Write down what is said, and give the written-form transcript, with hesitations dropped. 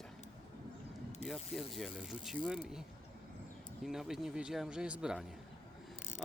Ja pierdzielę, rzuciłem i nawet nie wiedziałem, że jest branie.